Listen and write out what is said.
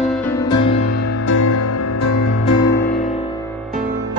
(no speech)